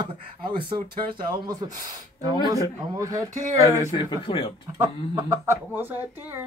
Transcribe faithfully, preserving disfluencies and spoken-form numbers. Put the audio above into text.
I was so touched. I almost, I almost, almost had tears. As they say, verklempt. Mm-hmm. I almost had tears.